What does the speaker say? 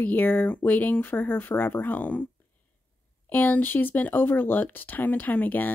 Year waiting for her forever home. And she's been overlooked time and time again.